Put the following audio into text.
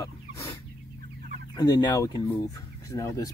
And then now we can move, because now this